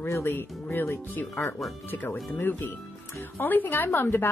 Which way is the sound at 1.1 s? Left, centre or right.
Left.